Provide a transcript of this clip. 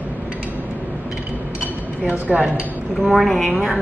Feels good. Good morning.